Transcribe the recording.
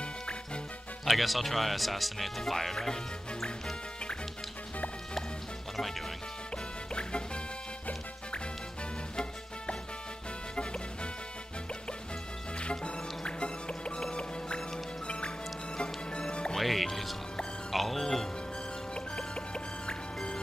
I guess I'll try assassinate the fire dragon. What am I doing? Wait, is... Oh.